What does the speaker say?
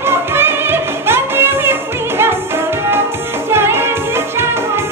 Bao nhiêu hiểm nguy đang chờ đón cho em viết ra.